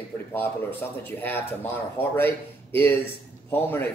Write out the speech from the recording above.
Pretty popular, something that you have to monitor heart rate is pulmonary.